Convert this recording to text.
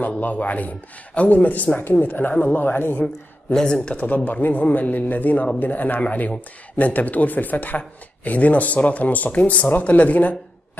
الله عليهم. أول ما تسمع كلمة أنعم الله عليهم لازم تتدبر مين هم الذين ربنا أنعم عليهم. ده أنت بتقول في الفاتحة اهدنا الصراط المستقيم صراط الذين.